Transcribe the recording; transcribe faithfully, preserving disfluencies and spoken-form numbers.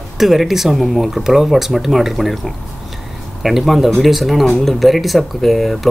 பத்து varieties of நம்ம flower pots மட்டுமே ஆர்டர் பண்ணியிருக்கோம். கண்டிப்பாக அந்த வீடியோஸ் எல்லாம் நான் உங்களுக்கு வெரைட்டிஸ் ஆஃப்.